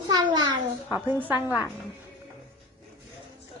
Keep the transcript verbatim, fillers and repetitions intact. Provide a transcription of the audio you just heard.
สร้างรัง ผอพึ่งสร้างรัง